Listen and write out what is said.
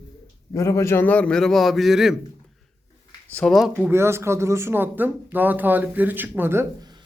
Merhaba canlar, merhaba abilerim. Sabah bu beyaz kadrosunu attım. Daha talipleri çıkmadı.